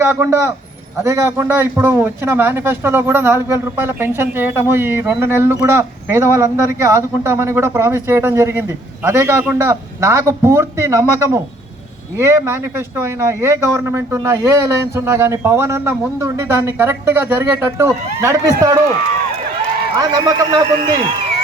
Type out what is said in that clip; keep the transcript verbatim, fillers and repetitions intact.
కాకుండా అదే కాకుండా ఇప్పుడు వచ్చిన మేనిఫెస్టోలో కూడా నాలుగు వేల రూపాయల పెన్షన్ చేయటము, ఈ రెండు నెలలు కూడా పేదవాళ్ళందరికీ ఆదుకుంటామని కూడా ప్రామిస్ చేయడం జరిగింది. అదే కాకుండా నాకు పూర్తి నమ్మకము, ఏ మేనిఫెస్టో అయినా, ఏ గవర్నమెంట్ ఉన్నా, ఏ అలయన్స్ ఉన్నా కానీ పవన్ అన్న ముందు ఉండి దాన్ని కరెక్ట్గా జరిగేటట్టు నడిపిస్తాడు. ఆ నమ్మకం నాకుంది.